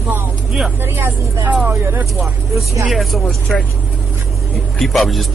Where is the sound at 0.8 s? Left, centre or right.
Right.